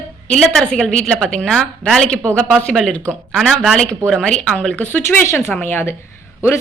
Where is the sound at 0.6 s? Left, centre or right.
Centre.